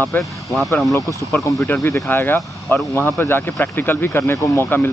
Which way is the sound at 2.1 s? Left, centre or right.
Left.